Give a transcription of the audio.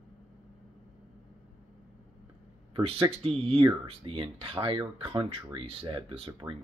For 60 years, the entire country said the Supreme